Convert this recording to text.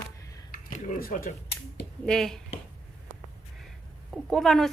이걸 살짝 네. 꼽아 놓으세요.